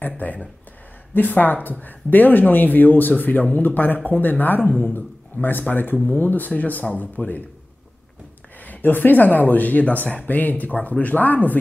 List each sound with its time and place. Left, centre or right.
0.2 s speech: left
8.5 s speech: left